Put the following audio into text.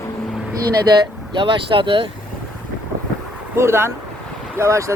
Yine de yavaşladı. Buradan yavaşladı.